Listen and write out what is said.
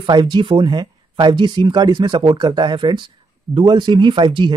5G phone है, 5G SIM card इसमें support करता है friends, dual SIM ही 5G है।